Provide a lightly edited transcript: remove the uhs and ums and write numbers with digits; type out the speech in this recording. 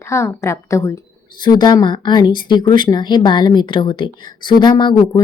प्राप्त होईल. सुदामा आणि श्रीकृष्ण हे बालमित्र होते. सुदामा गोकुळ.